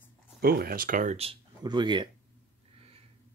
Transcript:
Oh, it has cards. What do we get?